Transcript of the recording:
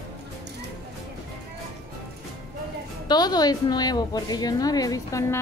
Todo es nuevo porque yo no había visto nada.